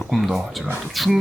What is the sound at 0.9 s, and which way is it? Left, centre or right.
Speech, centre.